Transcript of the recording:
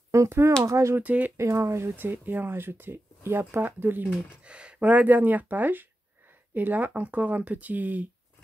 On peut en rajouter et en rajouter et en rajouter. Il n'y a pas de limite. Voilà la dernière page. Et là, encore un petit.